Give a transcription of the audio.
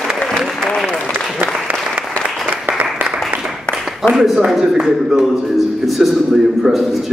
Andre's scientific capabilities have consistently impressed his